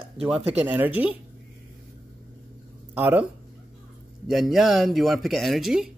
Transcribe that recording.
Do you want to pick an energy? Autumn? Yanyan, do you want to pick an energy?